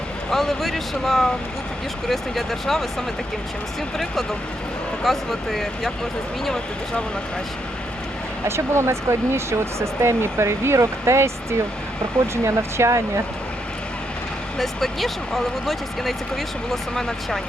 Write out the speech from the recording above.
Але вирішила бути більш корисною для держави саме таким чином. Своїм прикладом показувати, як можна змінювати державу на краще. А що було найскладніше от в системі перевірок, тестів, проходження навчання? Найскладнішим, але водночас і найцікавіше було саме навчання.